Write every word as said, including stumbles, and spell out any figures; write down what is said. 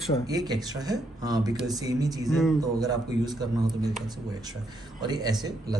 एक एक्स्ट्रा है, हाँ, because same ही चीज़ है, तो अगर आपको यूज़ करना हो तो मेरे ख्याल से वो एक्स्ट्रा है। और ये ऐसे लग।